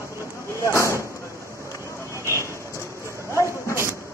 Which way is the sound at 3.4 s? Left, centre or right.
Right.